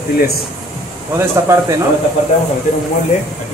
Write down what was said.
Diles. Toda esta parte, ¿no? Toda esta parte vamos a meter un mueble. Aquí.